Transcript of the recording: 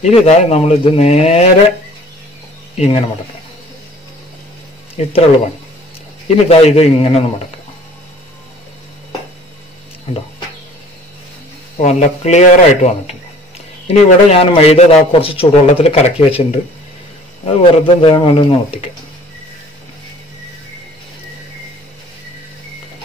ഇനി ഇതാ നമ്മളിത് നേരെ ഇങ്ങനെ മടക്കാം. ഇത്രയുള്ള പണി. ഇനി ഇതാ ഇത് ഇങ്ങനെ ഒന്ന് മടക്കാം. കണ്ടോ, അപ്പോൾ നല്ല ക്ലിയറായിട്ട് വന്നിട്ടുണ്ട്. ഇനി ഇവിടെ ഞാൻ മൈദ ഇതാ കുറച്ച് ചൂടുവെള്ളത്തിൽ കലക്കി വെച്ചിട്ടുണ്ട്. അത് വെറുതെ എന്താ വേണ്ടി ഒന്ന് ഒട്ടിക്കാം.